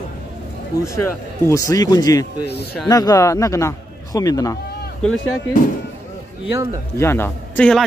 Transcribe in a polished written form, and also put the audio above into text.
50。 50一公斤。对，50。那个呢？后面的呢？过来下给，一样的。一样的。这些辣。